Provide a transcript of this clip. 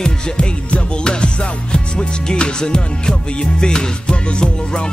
Your A-double-S out. Switch gears and uncover your fears. Brothers all around.